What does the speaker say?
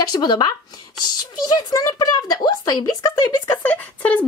Jak się podoba? Świetne, naprawdę! U, stoi blisko, stoi blisko, coraz